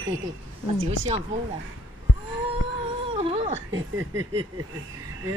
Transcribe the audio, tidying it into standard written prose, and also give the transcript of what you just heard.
就喜欢风的。